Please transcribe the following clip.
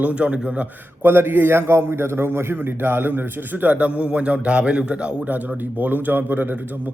လုံးကြောင်းနေပြောတော့ quality တွေအရမ်းကောင်းပြီးတော့ကျွန်တော်တို့မဖြစ်မနေဒါလုပ်နေလို့ရှိတချို့ကြတမွေးဝမ်းကြောင်းဒါပဲလုပ်တတ်တာဟုတ်ဒါကျွန်တော်ဒီဘောလုံးကြောင်းပြောတတ်တဲ့အတွက်ကြောင့်မို့။